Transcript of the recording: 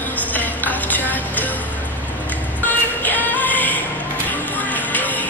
That I've tried to forget.